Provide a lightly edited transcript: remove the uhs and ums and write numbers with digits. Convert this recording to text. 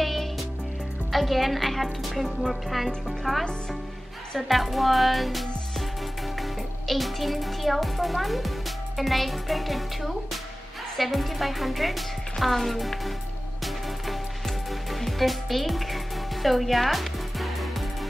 Again, I had to print more plans for class, so that was 18 TL for one, and I printed two, 70 by 100, this big. So yeah.